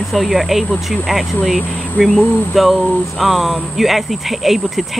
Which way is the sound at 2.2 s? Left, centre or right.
Left.